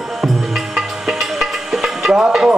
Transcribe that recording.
गा तो।